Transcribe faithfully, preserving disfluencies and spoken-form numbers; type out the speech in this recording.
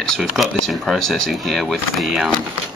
So we've got this in processing here with the um,